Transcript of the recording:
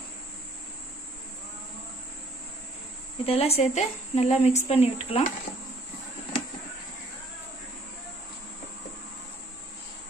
இதெல்லாம் சேர்த்து நல்லா மிக்ஸ் பண்ணி விட்டுக்கலாம்.